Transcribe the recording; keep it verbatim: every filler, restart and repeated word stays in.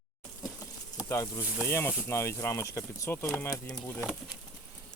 І так, друзі, даємо. Тут навіть рамочка під сотовий мед їм буде.